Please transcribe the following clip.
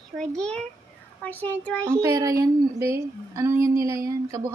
Right there. Or right Ang pera yan, be. Ano yan nila yan?